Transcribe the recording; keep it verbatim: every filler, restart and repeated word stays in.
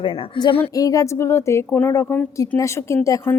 না। যেমন এই গাছগুলোতে কোনো রকম কীটনাশক কিন্তু এখন।